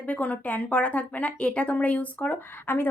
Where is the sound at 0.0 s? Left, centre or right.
Left.